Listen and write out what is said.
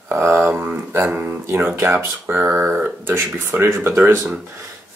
And, you know, gaps where there should be footage, but there isn't.